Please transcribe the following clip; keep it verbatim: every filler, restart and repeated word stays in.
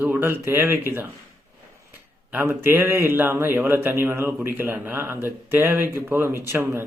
உடல் தேவைக்கு தான். நாம் தேவை இல்லாமல் எவ்வளோ தண்ணி வேணாலும் குடிக்கலான்னா அந்த தேவைக்கு போக மிச்சம்.